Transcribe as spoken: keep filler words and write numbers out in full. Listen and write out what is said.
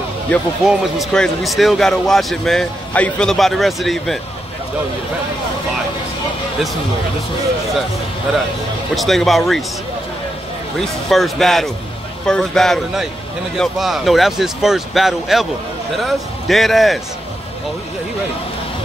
Your performance was crazy. We still gotta watch it, man. How you feel about the rest of the event? Yo, the event was fire. This was a, this was a success. That ass. What you think about Reese? Reese first battle. First, first battle. Battle of the night. Him against Five. no, No, that was his first battle ever. That ass? Dead ass. Oh, yeah, he ready.